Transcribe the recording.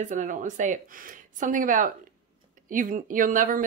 And I don't want to say it. Something about you'll never